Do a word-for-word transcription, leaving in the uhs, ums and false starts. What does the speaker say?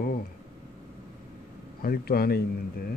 아직도 안에 있는데.